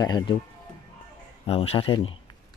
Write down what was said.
Hơn chút. Vào bằng sắt hết nhỉ.